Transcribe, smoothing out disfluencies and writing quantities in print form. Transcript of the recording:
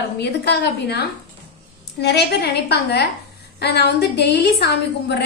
இருக்கும். எதுக்காக அப்படின்னா, நிறைய பேர் நினைப்பாங்க, நான் வந்து டெய்லி சாமி கும்பிடுறேன்.